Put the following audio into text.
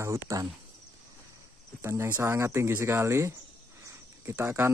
Hutan yang sangat tinggi sekali. Kita akan